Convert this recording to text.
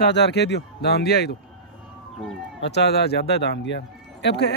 50,000 कह दियो, दाम दिया ही तो। 50,000 ज्यादा दाम दिया। अब।